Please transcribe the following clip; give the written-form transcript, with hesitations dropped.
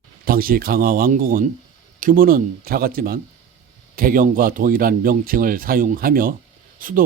당시 강화왕국은 규모는 작았지만 개경과 동일한 명칭을 사용하며 수도